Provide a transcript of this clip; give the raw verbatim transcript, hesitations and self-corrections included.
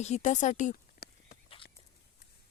हितासाठी.